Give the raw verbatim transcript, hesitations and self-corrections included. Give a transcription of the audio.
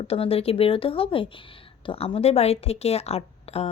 তোমাদেরকে বেরোতে হবে। তো আমাদের বাড়ি থেকে আট।